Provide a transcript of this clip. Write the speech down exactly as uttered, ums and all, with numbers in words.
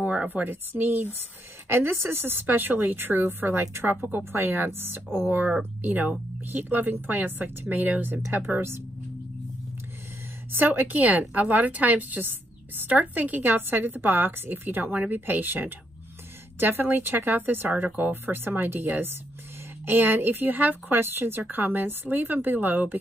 More of what it needs. And this is especially true for like tropical plants or, you know, heat-loving plants like tomatoes and peppers. So again, a lot of times just start thinking outside of the box if you don't want to be patient. Definitely check out this article for some ideas. And if you have questions or comments, leave them below.